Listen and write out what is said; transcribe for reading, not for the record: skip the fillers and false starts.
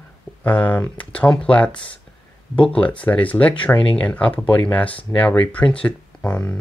Tom Platz booklets, that is leg training and upper body mass, now reprinted on